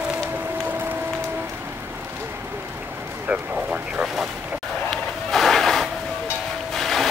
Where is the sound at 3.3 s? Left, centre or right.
Right.